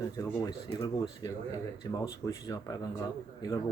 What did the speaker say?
제가 보고 있어요. 이걸 보고 있어요. 제 마우스 보이시죠? 빨간 거. 이걸 보고.